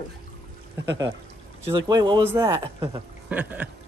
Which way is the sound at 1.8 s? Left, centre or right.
Centre.